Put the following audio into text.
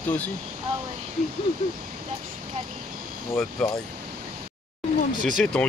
Toi aussi? Ah ouais. Là, je suis calée. Ouais, pareil. C'est t'as envie.